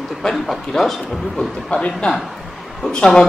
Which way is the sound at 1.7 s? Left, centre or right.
Left.